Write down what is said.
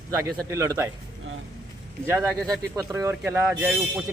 जागेसाठी लढत आहे, ज्या जागेसाठी पत्रव्यवहार केला, ज्यावेळी उपोषण.